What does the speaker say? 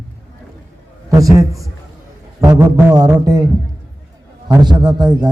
तसेच भागवतभाऊ आरोटे, हर्षदाताई.